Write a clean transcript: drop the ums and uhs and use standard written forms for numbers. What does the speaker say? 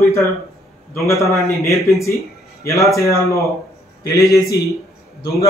దొంగతనాన్ని నేర్పించి ఎలా చేయాలనో తెలియజేసి దొంగ.